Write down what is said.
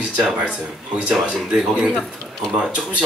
진짜 맛있어요. 거기 진짜 맛있는데 거기는 근데 금방 조금씩.